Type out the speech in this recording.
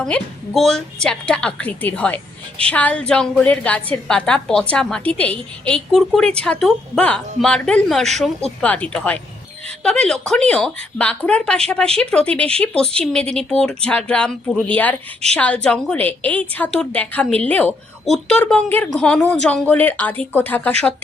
রঙের গোল চ্যাপ্টা আকৃতির হয়। শাল জঙ্গলের গাছের পাতা পচা মাটিতেই এই কুরকুরে ছাতু বা মার্বেল মাশরুম উৎপাদিত হয়। তবে লক্ষণীয়, বাঁকুড়ার পাশাপাশি প্রতিবেশী পশ্চিম মেদিনীপুর, ঝাড়গ্রাম, পুরুলিয়ার শাল জঙ্গলে এই ছাতুর দেখা মিললেও উত্তরবঙ্গের ঘন জঙ্গলের আধিক্য থাকা সত্ত্বেও।